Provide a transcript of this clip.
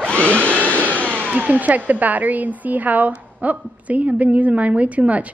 You can check the battery and see how, oh, see, I've been using mine way too much.